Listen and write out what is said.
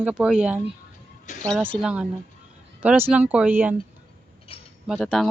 Singaporean. Para silang ano, para silang Korean. Matatango.